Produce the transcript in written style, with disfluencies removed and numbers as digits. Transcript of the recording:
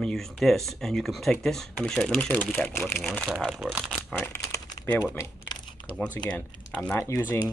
Use this, and you can take this. Let me show you what we got working. Let me show you how it works. All right, bear with me, because once again, I'm not using.